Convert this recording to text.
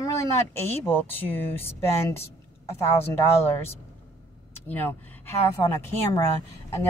I'm really not able to spend $1,000, you know, half on a camera and the